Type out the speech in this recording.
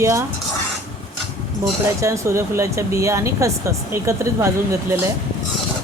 बिया, भोपळ्याच्या आणि सूर्यफुलाच्या बिया आणि खसखस एकत्रित भाजून घेतलेलं आहे.